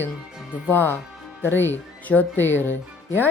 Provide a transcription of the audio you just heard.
2, 3, 4, 5.